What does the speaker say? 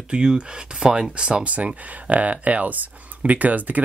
to you to find something else, because the